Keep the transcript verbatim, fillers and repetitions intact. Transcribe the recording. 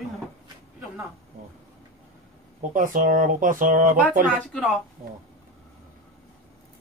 필요 없나? 어. 목발살, 목발살, 목발이. 하지 마, 시끄러. 어.